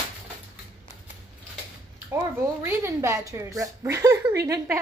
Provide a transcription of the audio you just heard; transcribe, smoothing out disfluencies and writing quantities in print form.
Orville Redenbacher's. Redenbacher's.